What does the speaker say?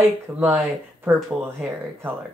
Like my purple hair color.